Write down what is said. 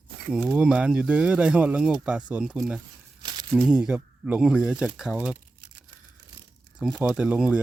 โอ้หมานอยู่เด้อได้ฮอดละโงกป่าสนพุ่นนะ นี่ครับหลงเหลือจากเขาครับ สมพอแต่หลงเหลือ